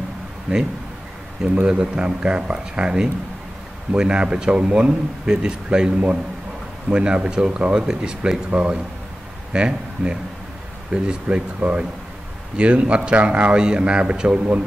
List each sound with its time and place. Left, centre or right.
0.5 s a man's voice: right
1.7 s a man's voice: centre
6.9 s a man's voice: right